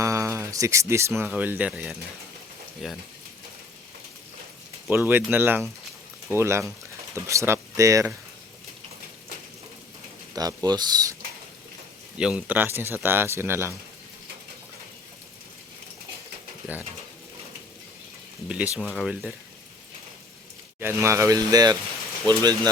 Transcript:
6 days mga kawilder. Yan. Yan. Full weld na lang. Kulang. Tapos rafter. Tapos yung truss niya sa taas, yun na lang. Yan. Bilis mga kawilder. Yan mga kawilder. Full weld na.